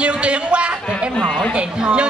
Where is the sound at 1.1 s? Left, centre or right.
Centre.